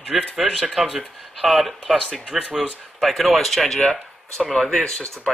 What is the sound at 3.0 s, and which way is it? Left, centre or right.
Speech, centre.